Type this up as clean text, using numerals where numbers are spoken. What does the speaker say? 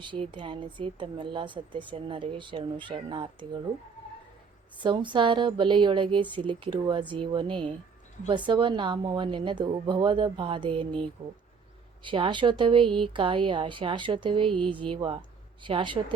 ಧ್ಯಾನಿಸಿ ತಮ್ಮೆಲ್ಲ ಸತ್ಯಶರಣರಿಗೆ ಶರಣು ಶರಣಾರ್ಥಿಗಳು. ಸಂಸಾರ ಬಲೆಯೊಳಗೆ ಸಿಲುಕಿರುವ ಜೀವನೇ, ಬಸವನಾಮವ ನೆನೆದು ಭವದ ಬಾಧೆಯ ನೀಗು. ಶಾಶ್ವತವೇ ಈ ಕಾಯ, ಶಾಶ್ವತವೇ ಈ ಜೀವ, ಶಾಶ್ವತ.